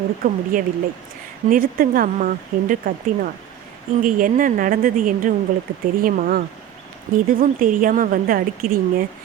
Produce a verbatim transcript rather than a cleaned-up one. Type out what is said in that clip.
பொறுக்க முடியவில்லை. நிறுத்துங்க அம்மா என்று கத்தினாள். இங்கு என்ன நடந்தது என்று உங்களுக்கு தெரியுமா? எதுவும் தெரியாம வந்து அடிக்கிறீங்க.